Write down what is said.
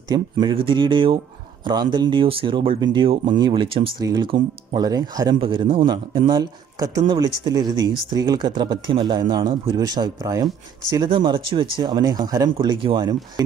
മെഴുകുതിരിയുടെയോ റാന്തലിന്റെയോ zero ബൾബിന്റെയോ മങ്ങിയ വെളിച്ചം സ്ത്രീകൾക്കും വളരെ ഹരം പകരുന്ന ഒന്നാണ്. എന്നാൽ കത്തുന്ന വെളിച്ചത്തിലെ രതി സ്ത്രീകൾക്ക് അത്ര പഥ്യമല്ല എന്നാണ് ഭൂരിപക്ഷ അഭിപ്രായം. ചിലത് മറച്ചുവെച്ച് അവനെ ഹരം കൊള്ളിക്കുവാനും.